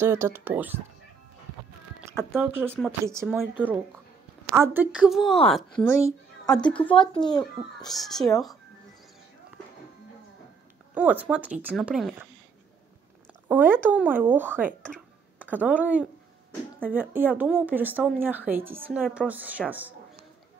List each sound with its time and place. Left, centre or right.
0.0 s a woman's voice: centre
2.3 s a woman's voice: centre
6.9 s a child's voice: centre
8.0 s a woman's voice: centre
11.0 s a woman's voice: centre
13.5 s a woman's voice: centre